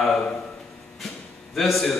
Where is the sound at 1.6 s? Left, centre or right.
Centre.